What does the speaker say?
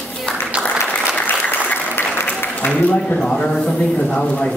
Are you like her daughter or something? Because I was like,